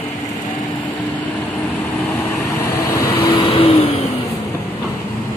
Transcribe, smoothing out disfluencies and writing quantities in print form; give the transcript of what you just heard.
(no speech)